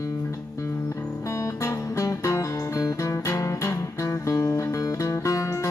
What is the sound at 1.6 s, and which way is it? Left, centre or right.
Music, left.